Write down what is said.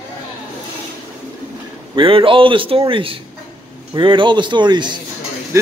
We heard all the stories. We heard all the stories.